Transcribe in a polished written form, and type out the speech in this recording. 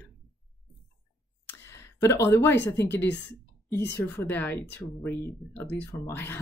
But otherwise, I think it is easier for the eye to read, at least for my